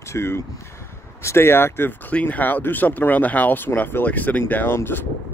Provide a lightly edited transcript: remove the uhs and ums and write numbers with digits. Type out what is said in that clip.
To stay active, clean house, do something around the house when I feel like sitting down, just